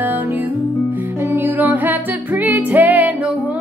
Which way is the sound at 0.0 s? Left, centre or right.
Right.